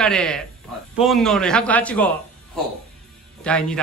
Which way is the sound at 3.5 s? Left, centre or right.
Centre.